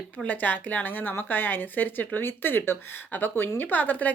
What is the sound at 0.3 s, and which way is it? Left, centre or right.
A woman's voice, left.